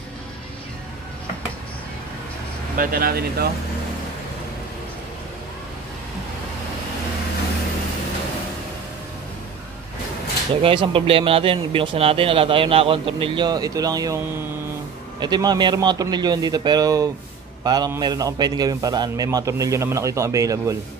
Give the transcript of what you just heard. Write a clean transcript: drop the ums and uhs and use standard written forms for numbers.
Balitan natin ito. So guys, ang problema natin, binuksan natin, wala tayo nakakuha ng tornilyo. Ito lang yung, ito yung mga, meron mga tornilyo dito, pero parang meron akong pwedeng gawin paraan. May mga tornilyo naman ako dito available.